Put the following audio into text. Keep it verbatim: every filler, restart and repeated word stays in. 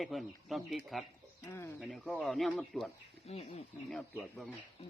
เพิ่นต้องติดขัด อืม อันนี้เขาเอาเนี่ยมาตรวจ อืมอืม แนวตรวจเบิ่ง อื